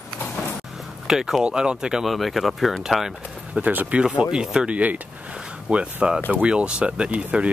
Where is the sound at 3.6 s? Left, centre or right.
Right.